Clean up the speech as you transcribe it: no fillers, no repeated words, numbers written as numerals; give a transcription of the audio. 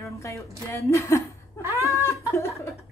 Meron kayo dyan.